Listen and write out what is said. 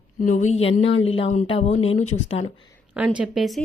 నువ్వు ఎన్నాళ్ళు ఇలా ఉంటావో నేను చూస్తాను అని చెప్పేసి.